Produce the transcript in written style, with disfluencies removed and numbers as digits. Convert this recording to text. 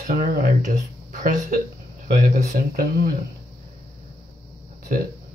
Center, I just press it if I have a symptom, and that's it.